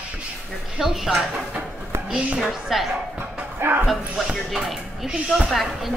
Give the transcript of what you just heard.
Your Killshot in your set of what you're doing. You can go back into